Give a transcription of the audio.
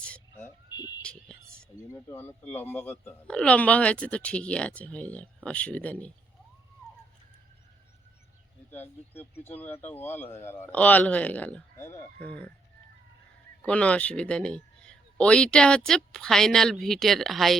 হ্যাঁ। ঠিক আছে। এই জন্য একটু অনেকটা লম্বা করতে হবে। লম্বা হয়েছে তো ঠিকই আছে, হয়ে যাবে, অসুবিধা নেই। এটা একদিক থেকে পিছনের একটা ওয়াল হয়ে গেল অনেক। অল হয়ে গেল। তাই না? হ্যাঁ, কোনো অসুবিধা নেই। ওইটা হচ্ছে ফাইনাল ভিটের হাইট।